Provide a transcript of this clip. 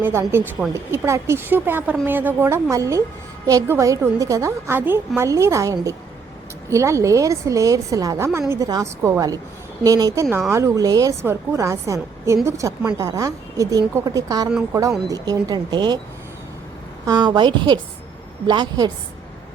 మీద అంటించుకోండి. ఇప్పుడు ఆ టిష్యూ పేపర్ మీద కూడా మళ్ళీ ఎగ్ వైట్ ఉంది కదా, అది మళ్ళీ రాయండి. ఇలా లేయర్స్ లేయర్స్ లాగా మనం ఇది రాసుకోవాలి. నేనైతే 4 లేయర్స్ వరకు రాశాను. ఎందుకు చెప్పమంటారా? ఇది ఇంకొకటి కారణం కూడా ఉంది. ఏంటంటే white heads, black heads.